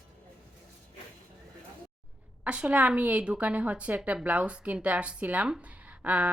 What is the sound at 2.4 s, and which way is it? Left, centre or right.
A woman's voice, right.